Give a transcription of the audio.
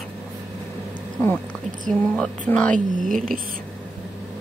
Ой, какие молодцы, наелись.